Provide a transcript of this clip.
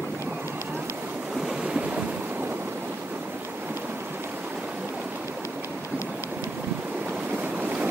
(no speech)